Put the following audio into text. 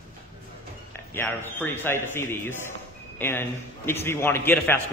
Yeah, I was pretty excited to see these. And makes me want to get a Fast.